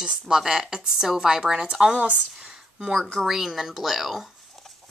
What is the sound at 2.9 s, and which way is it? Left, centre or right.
Speech, centre.